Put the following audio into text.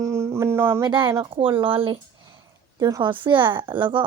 มันนอนไม่ได้นะโคตรร้อนเลย จนถอดเสื้อแล้วก็